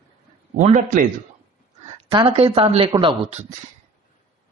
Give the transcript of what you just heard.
ఉండట్లేదు. తనకై తాను లేకుండా పోతుంది.